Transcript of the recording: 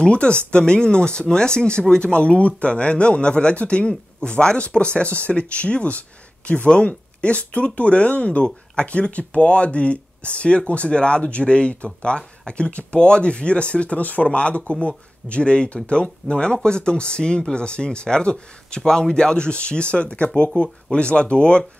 Lutas também não é assim simplesmente uma luta, né? Não, na verdade tu tem vários processos seletivos que vão estruturando aquilo que pode ser considerado direito, tá? Aquilo que pode vir a ser transformado como direito. Então, não é uma coisa tão simples assim, certo? Tipo, um ideal de justiça, daqui a pouco o legislador